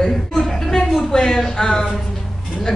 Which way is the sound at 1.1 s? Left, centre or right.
Centre.